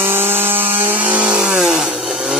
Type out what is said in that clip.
(no speech)